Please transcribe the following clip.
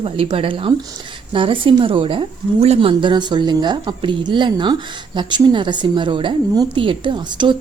வழிபடலாம். நரசிம்மரோட மூல மந்திரம் சொல்லுங்க. அப்படி இல்லைன்னா லக்ஷ்மி நரசிம்மரோட 108.